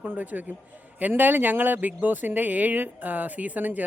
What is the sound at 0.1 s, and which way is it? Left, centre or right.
Speech, right.